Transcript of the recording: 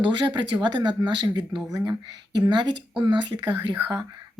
Продовжує працювати над нашим відновленням і навіть у наслідках гріха.